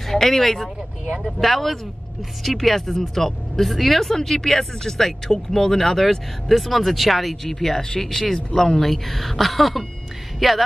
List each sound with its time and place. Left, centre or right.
0.0 s speech: centre
4.1 s speech: centre
7.4 s speech: centre